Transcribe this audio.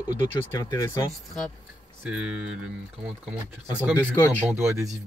D'autres choses qui est intéressant. C'est le comment dire ça? Un sorte de scotch. Un bandeau adhésif.